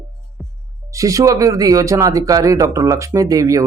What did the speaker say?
ಶಿಶು ಅಭಿವೃದ್ಧಿ ಯೋಜನಾಧಿಕಾರಿ ಡಾಕ್ಟರ್ ಲಕ್ಷ್ಮೀದೇವಿಯವರು.